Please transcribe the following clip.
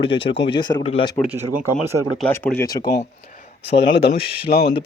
போட்டு ஜெயிச்சிருக்கோம், விஜய் சார் கூட கிளாஷ் போட்டு ஜெயிச்சிருக்கோம், கமல் சார் கூட கிளாஷ் போட்டு ஜெயிச்சிருக்கோம். ஸோ அதனால் தனுஷ்லாம் வந்து.